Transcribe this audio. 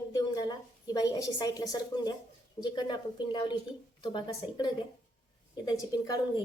देऊन झाला. ही बाई अशी साईडला सरकून द्या. जिकडनं आपण पिन लावली होती तो भाग असा इकडं घ्या. इथलची पिन काढून घ्यायची.